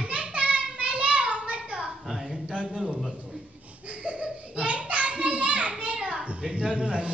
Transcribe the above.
ಹಾಂ, 8 ಆದ್ಮೇಲೆ 9. 8 ಆದ್ಮೇಲೆ 12. 8 ಆದ್ಮೇಲೆ.